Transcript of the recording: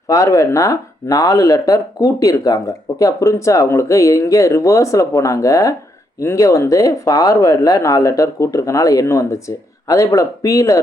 ஃபார்வேர்ட்னா 4 letter கூட்டியிருக்காங்க. Okay, புரிஞ்சா உங்களுக்கு? இங்கே ரிவர்ஸில் போனாங்க, இங்கே வந்து ஃபார்வேர்டில் 4 லெட்டர் கூட்டிருக்கனால எண்ணு வந்துச்சு. அதே போல் பியில்.